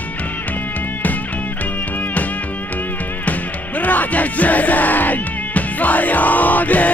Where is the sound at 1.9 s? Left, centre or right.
Left.